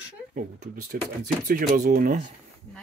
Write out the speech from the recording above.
Oh gut, du bist jetzt 1,70 oder so, ne?